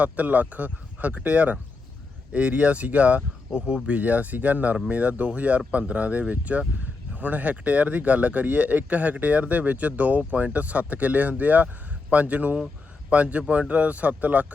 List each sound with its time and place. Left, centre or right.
0.0 s a man's voice: right